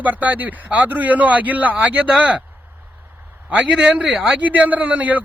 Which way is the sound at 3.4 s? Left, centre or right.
Right.